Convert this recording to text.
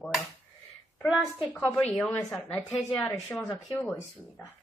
플라스틱 컵을 이용해서 레테지아를 심어서 키우고 있습니다.